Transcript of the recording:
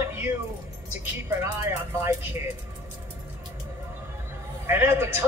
You to keep an eye on my kid. And at the time,